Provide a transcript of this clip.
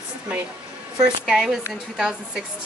My first guy was in 2016.